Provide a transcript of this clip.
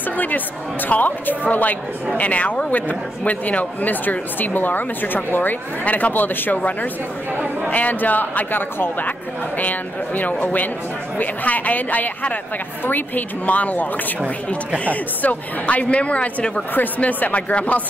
Basically just talked for like an hour with you know, Mr. Steve Molaro, Mr. Chuck Lorre, and a couple of the showrunners. And I got a call back, and you know, a win. I had a 3-page monologue to read. So I memorized it over Christmas at my grandma's